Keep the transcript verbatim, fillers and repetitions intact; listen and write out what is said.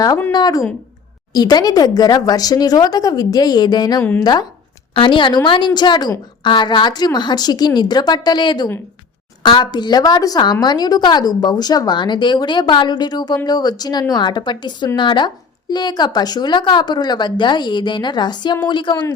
ఉన్నాడు. ఇతని దగ్గర వర్షనిరోధక విద్య ఏదైనా ఉందా అని అనుమానించాడు. ఆ రాత్రి మహర్షికి నిద్ర పట్టలేదు. ఆ పిల్లవాడు సామాన్యుడు కాదు. బహుశా వానదేవుడే బాలుడి రూపంలో వచ్చి నన్ను ఆట పట్టిస్తున్నాడా? లేక పశువుల కాపరుల వద్ద ఏదైనా రహస్యమూలిక ఉందా?